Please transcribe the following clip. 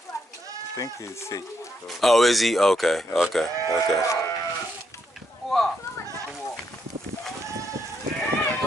I think he's sick. So. Oh, is he? Okay.